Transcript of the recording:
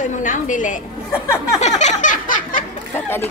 Imong naong dili. Katali.